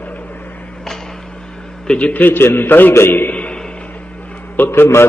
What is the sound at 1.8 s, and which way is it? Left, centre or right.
A man's voice, left.